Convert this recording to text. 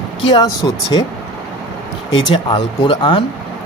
কিয়াস হচ্ছে এই যে আল কোরআন।